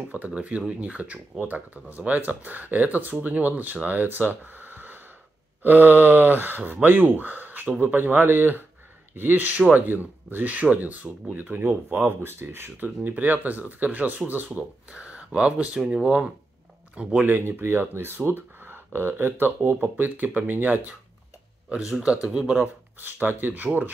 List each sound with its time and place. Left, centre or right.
0.3 s speech: right
11.9 s speech: right
12.8 s speech: right
17.2 s speech: right
22.0 s speech: right
22.6 s speech: right